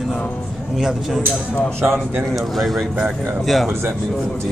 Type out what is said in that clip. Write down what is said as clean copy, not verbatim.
And we have the chance. Sean, getting a Ray Ray back, what does that mean for the